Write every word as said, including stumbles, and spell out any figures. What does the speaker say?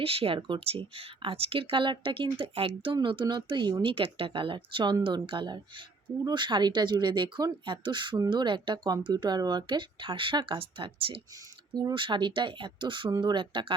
Share করছি। আজকের কালারটা কিন্তু একদম নতুনত্ব, ইউনিক একটা কালার, চন্দন কালার। পুরো শাড়িটা জুড়ে দেখুন এত সুন্দর একটা কম্পিউটার ওয়ার্কের ঠাসা কাজ থাকছে। পুরো শাড়িটায় এত সুন্দর একটা কাজ।